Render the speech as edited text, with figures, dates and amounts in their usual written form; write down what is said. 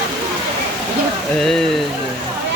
এই যে।